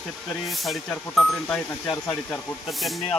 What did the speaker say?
शेतकरी 4.5 फुटापर्यंत आहेत ना, 4-4.5 फूट, तर त्यांनी.